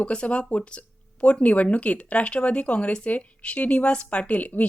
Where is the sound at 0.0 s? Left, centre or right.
Left.